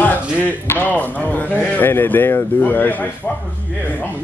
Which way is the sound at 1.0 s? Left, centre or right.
Centre.